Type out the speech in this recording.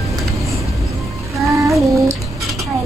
Mami.